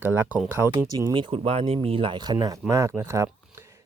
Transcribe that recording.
ลักษณ์ของเขาจริงๆ มีดขุดว่านนี่มีหลายขนาดมากนะครับ